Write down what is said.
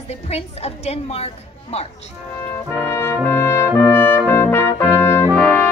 The Prince of Denmark March.